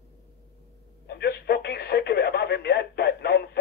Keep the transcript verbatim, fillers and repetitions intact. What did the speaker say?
I'm just fucking sick of it. I'm having my head pecked non.